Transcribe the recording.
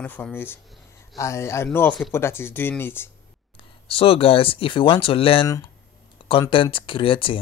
From it. I know of people that is doing it. So guys, if you want to learn content creating.